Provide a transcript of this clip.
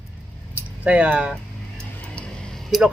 ใส่ พริก